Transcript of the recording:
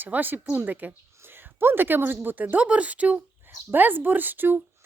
Ваші пундики. Пундики можуть бути до борщу, без борщу.